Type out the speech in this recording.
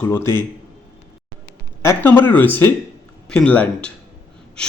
গুলোতে। 1 নম্বরে রয়েছে ফিনল্যান্ড।